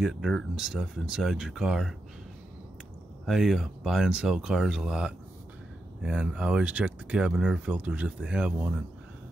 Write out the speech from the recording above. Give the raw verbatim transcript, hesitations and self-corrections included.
Get dirt and stuff inside your car. I uh, buy and sell cars a lot, and I always check the cabin air filters if they have one, and